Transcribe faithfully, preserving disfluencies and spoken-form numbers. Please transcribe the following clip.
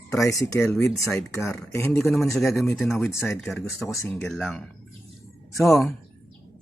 Tricycle with sidecar. Eh hindi ko naman siya gagamitin na with sidecar. Gusto ko single lang. So,